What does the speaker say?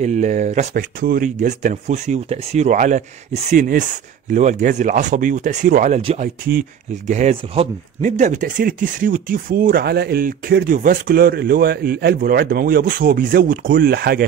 ال respiratory الجهاز التنفسي، وتأثيره على ال CNS اللي هو الجهاز العصبي، وتأثيره على ال GIT الجهاز الهضمي. نبدا بتاثير ال T3 وال T4 على ال cardiovascular اللي هو القلب والاوعية الدموية. بص، هو بيزود كل حاجة.